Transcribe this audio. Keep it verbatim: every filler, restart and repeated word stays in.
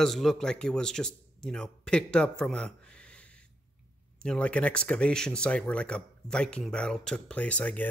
Does look like it was just, you know, picked up from a, you know, like an excavation site where like a Viking battle took place, I guess.